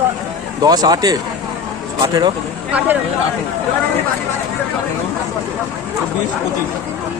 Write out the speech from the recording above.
10 8-এ 18। 18। 24, 25।